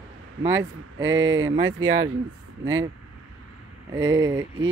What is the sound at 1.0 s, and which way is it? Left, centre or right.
Speech, right.